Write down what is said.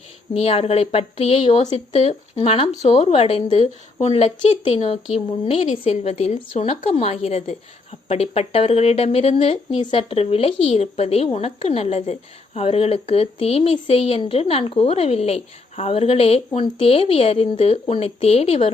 நீ அவர்களை பற்றியே யோசித்து மனம் சோர்வு அடைந்து உன் லட்சியத்தை நோக்கி முன்னேறி செல்வதில் சுணக்கமாகிறது. அப்படிப்பட்டவர்களிடமிருந்து நீ சற்று விலகி இருப்பதே உனக்கு நல்லது. அவர்களுக்கு தீமை செய் என்று நான் கூறவில்லை. அவர்களே உன் தேவை அறிந்து உன்னை தேடி வரும்.